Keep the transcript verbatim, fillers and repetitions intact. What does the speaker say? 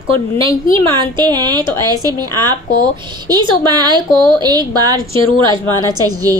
को नहीं मानते हैं, तो ऐसे में आपको इस उपाय को एक बार जरूर आजमाना चाहिए।